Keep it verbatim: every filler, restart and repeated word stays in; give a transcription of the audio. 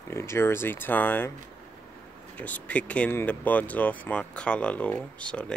New Jersey time. Just picking the buds off my callaloo so they